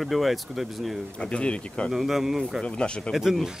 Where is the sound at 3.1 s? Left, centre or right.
Centre.